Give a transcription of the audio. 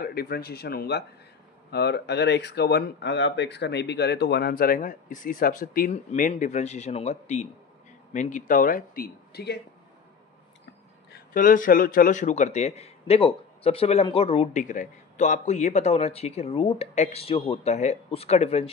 Differentiation होगा। और अगर x का 1, अगर आप x का नहीं भी करें तो 1 आंसर आएगा। इस हिसाब से 3 मेन डिफ्रेंशिएशन होगा, 3 मेन कितना हो रहा है, 3, ठीक है। चलो चलो चलो शुरू करते हैं। देखो सबसे पहले हमको रूट दिख रहा है, तो आपको ये पता होना चाहिए कि रूट एक्स जो होता है उसका डिफ्रेंशिएशन।